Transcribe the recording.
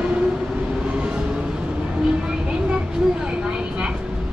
2階連絡通路へ参ります。